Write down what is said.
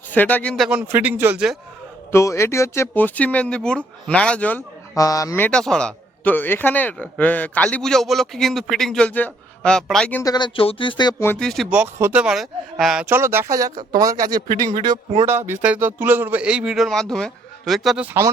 সেটা কিন্তু এখন ফিটিং চলছে। তো এটি হচ্ছে পশ্চিম মেদিনীপুর নাড়াজোল মেটাসরা। তো এখানে কালী পূজা উপলক্ষে কিন্তু ফিটিং চলছে। প্রায় কিন্তু এখানে 34 থেকে 35টি বক্স হতে পারে। চলো দেখা যাক, তোমাদের কাছে ফিটিং ভিডিও পুরোটা বিস্তারিত তুলে ধরবো এই ভিডিওর মাধ্যমে। তো দেখতে পাচ্ছ সামনে।